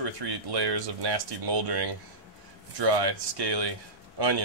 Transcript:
Two or three layers of nasty moldering, dry, scaly onion.